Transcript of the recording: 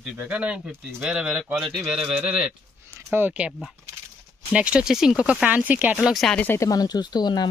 ಬೇಕಾ 950, వేరే వేరే క్వాలిటీ, వేరే వేరే రేట్. ఓకే అబ్బా. నెక్స్ట్ వచ్చేసి ఇంకొక ఫ్యాన్సీ కేటలాగ్ శారీస్ అయితే మనం చూస్తూ ఉన్నాము.